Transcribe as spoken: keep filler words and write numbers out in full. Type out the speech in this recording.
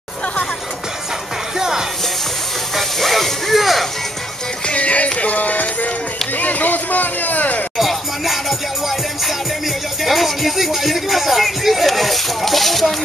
気づ気づきました。気づいたよね。